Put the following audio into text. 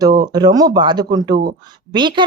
రొమ్ము బాదుకుంటూ భీకర.